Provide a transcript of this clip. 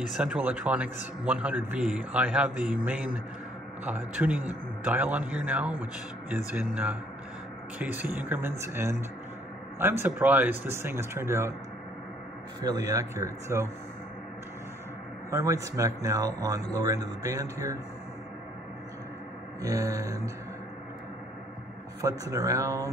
Sensor Electronics 100V. I have the main tuning dial on here now, which is in KC increments, and I'm surprised this thing has turned out fairly accurate. So I might smack now on the lower end of the band here and futz it around.